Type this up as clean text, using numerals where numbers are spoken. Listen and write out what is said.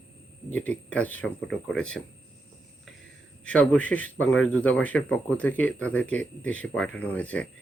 যেটি কাজ সম্পন্ন করেছেন। সর্বশেষ বাংলাদেশ দূতাবাসের পক্ষ থেকে তাদেরকে দেশে পাঠানো হয়েছে।